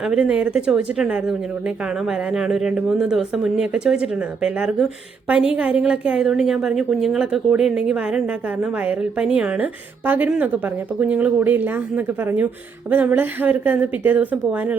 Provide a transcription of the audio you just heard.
അവർ നേരത്തെ ചോദിച്ചിട്ടുണ്ടായിരുന്നു കുഞ്ഞിനുകുട്ടനെ കാണാൻ വരാനാണ് ഒരു 2-3 ദിവസം മുന്നേ ഒക്കെ ചോദിച്ചിട്ടുണ്ടായിരുന്നു. അപ്പോൾ എല്ലാവർക്കും പനി കാര്യങ്ങളൊക്കെ ആയതുകൊണ്ട് ഞാൻ പറഞ്ഞു കുഞ്ഞുങ്ങളൊക്കെ കൂടെ ഉണ്ടെങ്കിൽ വരണ്ട, കാരണം വൈറൽ പനിയാണ് പകരും എന്നൊക്കെ പറഞ്ഞു. അപ്പോൾ കുഞ്ഞുങ്ങൾ കൂടെ ഇല്ല എന്നൊക്കെ പറഞ്ഞു. അപ്പോൾ നമ്മൾ അവർക്ക് അന്ന് പിറ്റേ ദിവസം പോകാനുള്ള